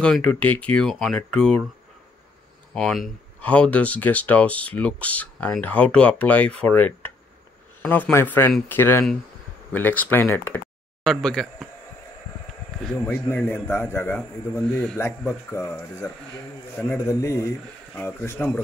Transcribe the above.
Going to take you on a tour on how this guest house looks and how to apply for it. One of my friend Kiran will explain it. ಬಗ್ಗೆ. ಇದು ಮೈದನಹಳ್ಳಿ ಅಂತ ಜಾಗ. ಇದು ಬಂದು black buck reserve, ಕನ್ನಡದಲ್ಲಿ ಕೃಷ್ಣ ಮೃಗ.